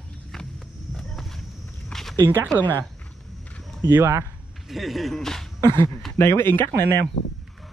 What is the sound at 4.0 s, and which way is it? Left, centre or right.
Speech, right.